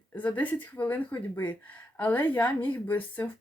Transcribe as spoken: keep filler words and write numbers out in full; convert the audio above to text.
За десять хвилин ходьби, але я міг би з цим.